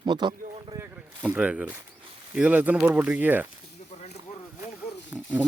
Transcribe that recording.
மொத்தம்? 1.5 ஏக்கர். இதில் எத்தனை போர் போட்டிருக்கீங்க? 2 போர், 3 போர். 3.